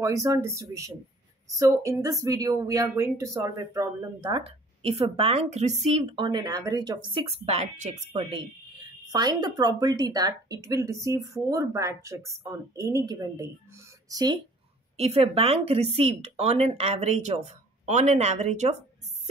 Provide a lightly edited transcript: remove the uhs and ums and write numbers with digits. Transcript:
Poisson distribution. So in this video, we are going to solve a problem that if a bank received on an average of 6 bad checks per day, find the probability that it will receive 4 bad checks on any given day. See, if a bank received on an average of